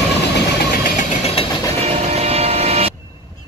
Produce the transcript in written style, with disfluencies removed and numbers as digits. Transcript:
(no speech)